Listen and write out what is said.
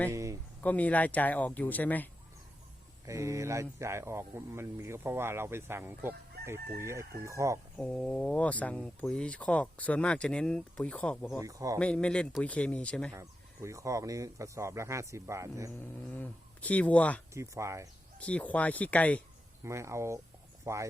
มี ก็มีรายจ่ายออกอยู่ใช่ไหม ไอ้รายจ่ายออกมันมีก็เพราะว่าเราไปสั่งพวกไอ้ปุ๋ยคอก โอ้สั่งปุ๋ยคอกส่วนมากจะเน้นปุ๋ยคอกบ่พ่อ ปุ๋ยคอก ไม่เล่นปุ๋ยเคมีใช่ไหม ครับ ปุ๋ยคอกนี่กระสอบละ50 บาทนะ ขี้วัว ขี้ควาย ขี้ควายขี้ไก่ ไม่เอาควาย